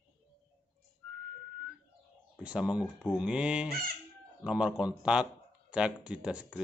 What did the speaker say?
Bisa menghubungi nomor kontak, cek di deskripsi.